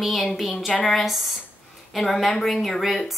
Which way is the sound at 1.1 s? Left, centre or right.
Centre.